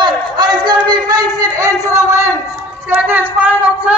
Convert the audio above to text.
And he's going to be facing into the wind. He's going to do his final turn.